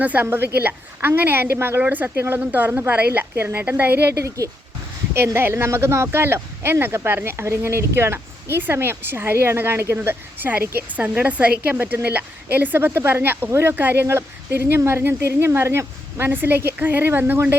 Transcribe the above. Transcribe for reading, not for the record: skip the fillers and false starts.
സംഭവിക്കില്ല. അങ്ങനെ ആൻറ്റി മകളോട് സത്യങ്ങളൊന്നും തുറന്നു പറയില്ല. കിരണേട്ടൻ ധൈര്യമായിട്ടിരിക്കുക, എന്തായാലും നമുക്ക് നോക്കാമല്ലോ എന്നൊക്കെ പറഞ്ഞ് അവരിങ്ങനെ ഇരിക്കുവാണ്. ഈ സമയം ഷാരിയാണ് കാണിക്കുന്നത്. ഷാരിക്ക് സങ്കടം സഹിക്കാൻ പറ്റുന്നില്ല. എലിസബത്ത് പറഞ്ഞ ഓരോ കാര്യങ്ങളും തിരിഞ്ഞും മറിഞ്ഞും തിരിഞ്ഞും മറിഞ്ഞും മനസ്സിലേക്ക് കയറി വന്നുകൊണ്ടേ.